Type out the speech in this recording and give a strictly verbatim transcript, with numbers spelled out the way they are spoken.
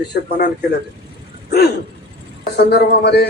निश्चितपणाने केलं जाईल. या संदर्भामध्ये.